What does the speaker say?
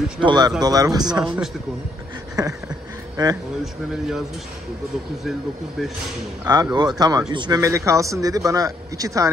Dolar basar. Almıştık onu. Ona 3 memeli yazmıştık burada. 959 500 numara. Abi o tamam, 3 memeli kalsın dedi bana, 2 tane.